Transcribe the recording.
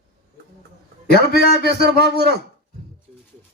LP officer Baburao.